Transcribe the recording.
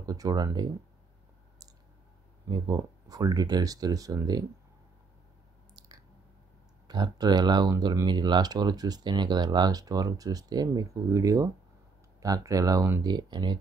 చూడండి, మీకు full details తెలుస్తుంది. ట్రాక్టర్ ఎలా ఉందో మీరు లాస్ట్ వరకు చూస్తేనే కదా, లాస్ట్ వరకు చూస్తే మీకు వీడియో ట్రాక్టర్ ఎలా ఉంది అనేది.